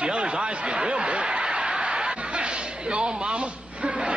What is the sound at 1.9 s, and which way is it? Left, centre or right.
Chuckle, right.